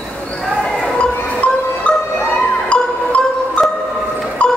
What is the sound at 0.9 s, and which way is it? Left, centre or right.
Music, left.